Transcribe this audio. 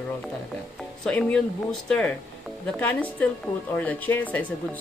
Talaga. So, immune booster. The canistel fruit or the chiesa is a good